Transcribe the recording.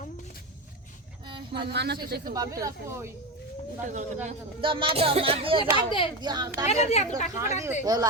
দাও মা, দাও মা, দিয়ে যাও। দিয়ে।